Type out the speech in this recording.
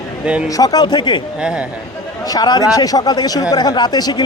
দেন সকাল থেকে? হ্যাঁ। সারাদিন সেই সকাল থেকে শুরু করে এখন রাতে এসে।